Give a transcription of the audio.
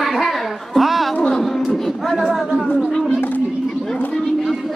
হ্যাঁ।